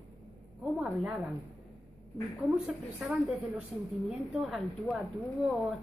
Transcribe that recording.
Cómo hablaban, cómo se expresaban desde los sentimientos al tú a tú.